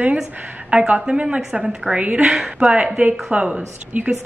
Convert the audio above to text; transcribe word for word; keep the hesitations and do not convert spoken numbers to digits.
Things. I got them in like seventh grade, but they closed. You could